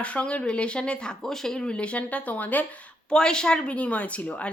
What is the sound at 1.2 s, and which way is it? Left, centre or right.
A woman's voice, centre.